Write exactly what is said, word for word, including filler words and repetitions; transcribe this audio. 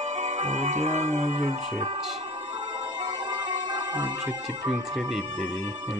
Vediamo gli oggetti. Gli oggetti più incredibili.